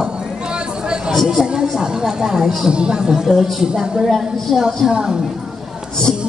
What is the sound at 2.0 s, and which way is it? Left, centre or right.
Speech, centre.